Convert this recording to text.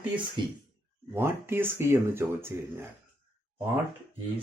Is he? What is he എന്ന് ചോദിച്ചു കഴിഞ്ഞാൽ, വാട്ട് is